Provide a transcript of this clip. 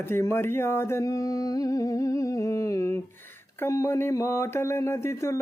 మర్యాదన్ కమ్మని మాటల నతిథుల.